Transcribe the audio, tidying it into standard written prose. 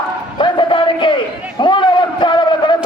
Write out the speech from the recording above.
ప్రస్తుతానికి మూడవ స్థానంలో.